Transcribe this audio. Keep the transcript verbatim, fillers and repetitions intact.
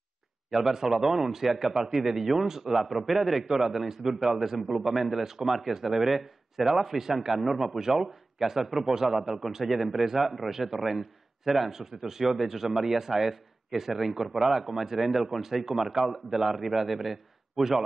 I Albert Salvador ha anunciat que a partir de dilluns la propera directora de l'Institut per al Desenvolupament de les Comarques de l'Ebre serà la flixanca Norma Pujol, que ha estat proposada pel conseller d'Empresa Roger Torrent. Serà en substitució de Josep Maria Saez, que se reincorporarà com a gerent del Consell Comarcal de la Ribera d'Ebre. Pujol.